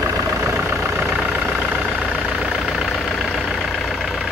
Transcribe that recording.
(no speech)